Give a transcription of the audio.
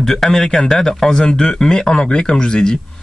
De American Dad en zone 2, mais en anglais comme je vous ai dit.